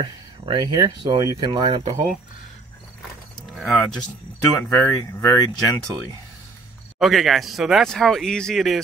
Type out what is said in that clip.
Right here, so you can line up the hole. Just do it very, very gently. Okay guys, so that's how easy it is.